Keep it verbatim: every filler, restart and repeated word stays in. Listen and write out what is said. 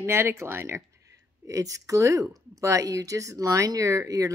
Magnetic liner. It's glue, but you just line your, your